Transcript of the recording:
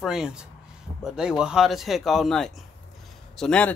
Friends, but they were hot as heck all night. So now the